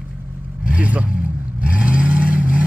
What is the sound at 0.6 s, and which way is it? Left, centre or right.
Vehicle, right.